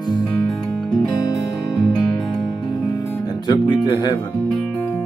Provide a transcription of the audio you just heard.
And took me to heaven.